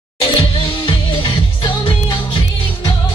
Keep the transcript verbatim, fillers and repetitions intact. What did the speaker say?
Glöm det som är omkring.